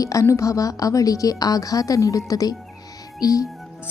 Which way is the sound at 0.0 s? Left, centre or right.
Left.